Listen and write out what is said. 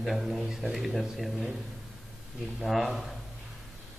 करना ही सर, इधर से हमें ये नाक।